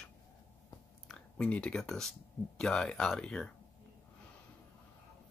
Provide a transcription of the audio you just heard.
We need to get this guy out of here.